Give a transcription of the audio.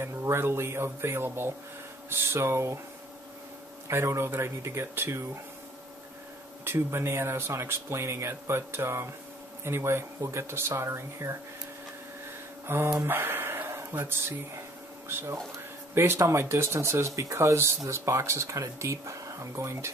And readily available, so I don't know that I need to get too bananas on explaining it, but anyway, we'll get to soldering here. Let's see. So based on my distances, because this box is kind of deep, I'm going